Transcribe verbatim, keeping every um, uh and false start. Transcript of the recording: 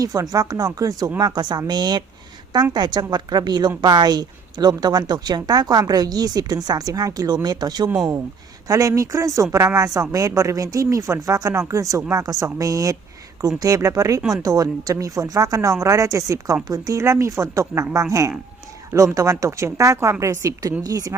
มีฝนฟ้าคะนองคลื่นสูงมากกว่า สาม เมตร ตั้งแต่จังหวัดกระบี่ลงไป ลมตะวันตกเฉียงใต้ความเร็ว ยี่สิบถึงสามสิบห้า กิโลเมตรต่อชั่วโมง ทะเลมีคลื่นสูงประมาณ สอง เมตร บริเวณที่มีฝนฟ้าคะนองคลื่นสูงมากกว่า สอง เมตร กรุงเทพและปริมณฑลจะมีฝนฟ้าคะนองร้อยละเจ็ดสิบของพื้นที่และมีฝนตกหนักบางแห่ง ลมตะวันตกเฉียงใต้ความเร็ว สิบถึงยี่สิบห้า